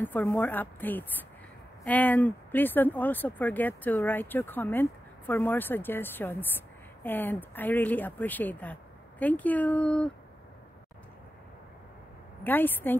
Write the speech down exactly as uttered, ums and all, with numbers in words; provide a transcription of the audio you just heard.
For more updates. And please don't also forget to write your comment for more suggestions. And I really appreciate that. Thank you. Guys, thank